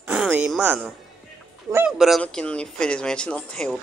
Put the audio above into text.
E, mano, lembrando que infelizmente não tem.